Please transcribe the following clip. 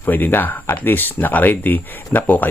Pwede na. At least naka-ready na po kayo.